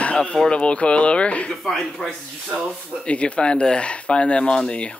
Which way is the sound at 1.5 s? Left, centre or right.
Centre.